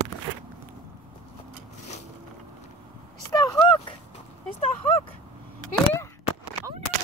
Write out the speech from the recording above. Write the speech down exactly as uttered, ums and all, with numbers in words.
It's the hook! It's the hook! Yeah! Oh no!